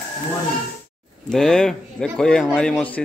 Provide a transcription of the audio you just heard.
देव देखो ये हमारी मौसी।